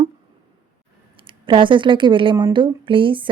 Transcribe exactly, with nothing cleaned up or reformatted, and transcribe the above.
ప్రాసెస్లోకి వెళ్ళే ముందు ప్లీజ్.